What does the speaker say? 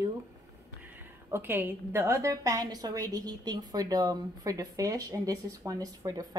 Okay, the other pan is already heating for the fish, and this is one is for the